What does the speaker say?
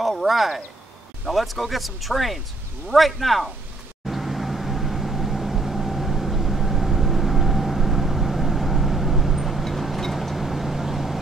All right. Now let's go get some trains right now.